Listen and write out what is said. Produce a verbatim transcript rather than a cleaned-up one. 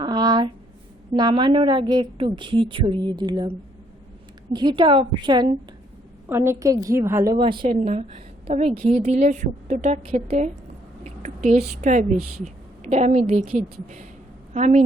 আর নামানোর আগে একটু ঘি ছড়িয়ে দিলাম। ঘিটা অপশান, অনেকে ঘি ভালোবাসেন না, তবে ঘি দিলে শুক্তোটা খেতে একটু টেস্ট হয় বেশি, এটা আমি দেখেছি। আমি।